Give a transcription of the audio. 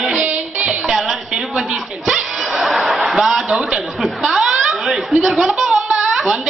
ఏంటి? తెల్లని సెరుపు తీసుకెళ్ళి బాగా దవ్వుతాడు. బావా, నీ దగ్గర గుణపం ఉందా? ఉంది.